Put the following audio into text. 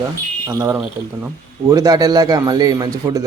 నందవరం అయితే వెళ్తున్నాం. ఊరు దాటెళ్ళాక మళ్ళీ మంచి ఫుడ్.